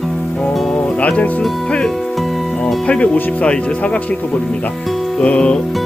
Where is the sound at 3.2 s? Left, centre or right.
Left.